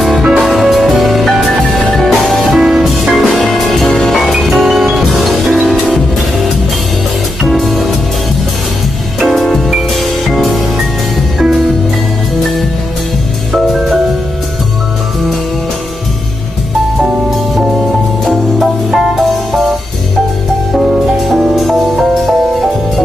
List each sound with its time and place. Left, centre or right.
0.2 s music: centre
0.5 s music: centre
7.4 s music: centre
9.2 s music: centre
13.5 s music: centre
18.2 s music: centre
20.7 s music: centre